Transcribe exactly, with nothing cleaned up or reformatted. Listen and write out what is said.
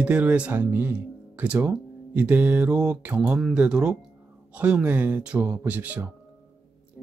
이대로의 삶이 그저 이대로 경험되도록 허용해 주어 보십시오.